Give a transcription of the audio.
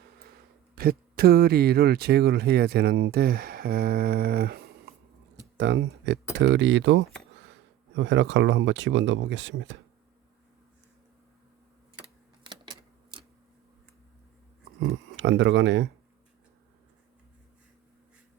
배터리를 제거를 해야 되는데, 일단 배터리도 헤라칼로 한번 집어넣어 보겠습니다. 안 들어가네.